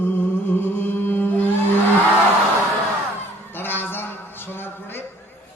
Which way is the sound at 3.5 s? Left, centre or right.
Left.